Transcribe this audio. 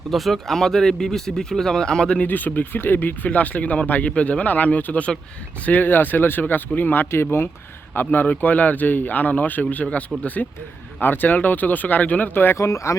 তো দর্শক, আমাদের এই BBC brickfield আমাদের নিজস্ব ব্রিকফিল্ড। এই ব্রিকফিল্ড আসলে কিন্তু আমার ভাইকে পেয়ে যাবেন। আর আমি হচ্ছে দর্শক সেলার হিসেবে কাজ করি, মাটি এবং আপনার ওই কয়লার যেই আনানো সেগুলো হিসেবে কাজ করতেছি। আর চ্যানেলটা হচ্ছে দর্শক আরেকজনের। তো এখন আমি